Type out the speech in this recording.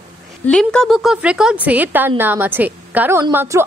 Limca book of রেকর্ডসে তার নাম আছে, কারণ মাত্র